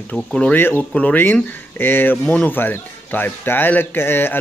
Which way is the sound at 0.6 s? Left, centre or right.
Left.